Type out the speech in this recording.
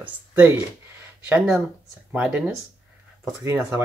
Taigi, šiandien sekmadienis, paskutinė savaitė.